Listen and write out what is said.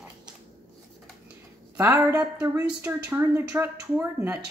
Fired up the rooster, turned the truck toward Nutch.